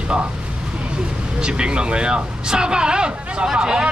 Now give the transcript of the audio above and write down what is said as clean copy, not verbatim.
100，一瓶两个啊，300好，300。